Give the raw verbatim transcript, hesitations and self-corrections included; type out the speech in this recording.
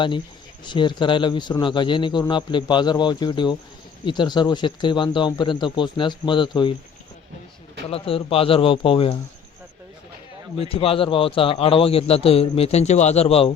आणि शेअर करायला विसरू नका, जेणेकरून आपले बाजारभावाचे व्हिडिओ इतर सर्व शेतकरी बांधवांपर्यंत पोहोचण्यास मदत होईल. चला तर बाजारभाव पाहूया. मेथी बाजारभावाचा आढावा घेतला तर मेथ्यांचे बाजारभाव.